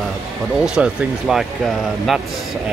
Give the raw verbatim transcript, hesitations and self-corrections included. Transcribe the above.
But also things like uh, nuts.